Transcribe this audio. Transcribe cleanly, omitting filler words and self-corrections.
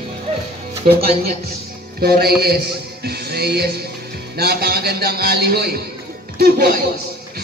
To Cañas. To Reyes. Reyes. Napakagandang alihoy. 2 points.